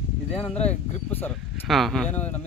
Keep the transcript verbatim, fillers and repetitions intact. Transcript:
ಇದೇನಂದ್ರೆ grip sir. ಹಾಂ ಹಾಂ. ಏನು ನಮಗೆ.